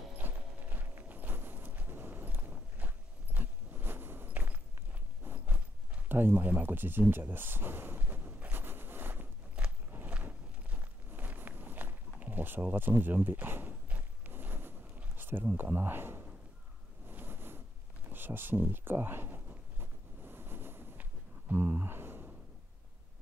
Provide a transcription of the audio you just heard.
大麻山口神社です。お正月の準備してるんかな。写真いいか。うん。